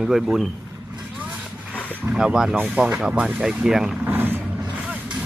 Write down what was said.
ด้วยบุญ ชาวบ้านหนองปล้องชาวบ้านใกล้เคียง